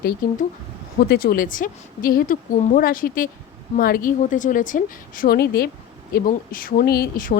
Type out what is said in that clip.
কিন্তু হতে চলেছে। যেহেতু কুম্ভ রাশিতে মার্গী হতে চলেছেন শনিদেব এবং শনি।